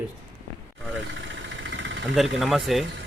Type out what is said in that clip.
అందరికీ నమస్తే.